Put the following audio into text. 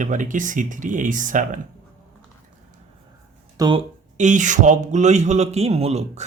পারি কি C3H7। তো এই সবগুলোই হলো কি মূলক।